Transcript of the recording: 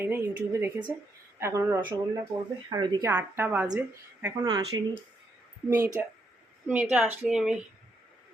না, ইউটিউবে দেখেছে, এখনও রসগোল্লা করবে। আর ওইদিকে 8টা বাজে, এখনও আসেনি মেয়েটা। মেয়েটা আসলেই আমি।